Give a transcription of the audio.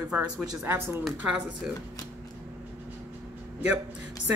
Reverse, which is absolutely positive. Yep.